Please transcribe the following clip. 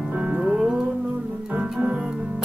No, no, no, no, no.